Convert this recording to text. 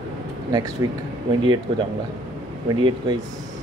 Next week 28 को जाऊँगा। 28 को इस।